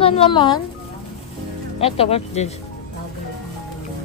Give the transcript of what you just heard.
Ano naman? Ito, what's this?